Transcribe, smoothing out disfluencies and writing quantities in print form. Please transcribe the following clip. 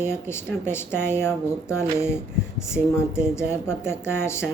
কৃষ্ণপৃষ্ঠায় ভূতলে শ্রীমতে Jayapataka.